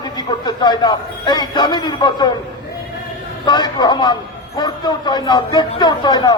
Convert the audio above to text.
রাজনীতি করতে চায় না। এই দামি নির্বাচন তারেক রহমান করতেও চায় না, দেখতেও চায় না।